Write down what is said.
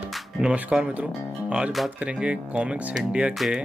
नमस्कार मित्रों, आज बात करेंगे कॉमिक्स इंडिया के।